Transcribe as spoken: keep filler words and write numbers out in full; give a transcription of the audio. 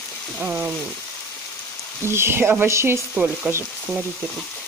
И овощей столько же. Посмотрите, тут.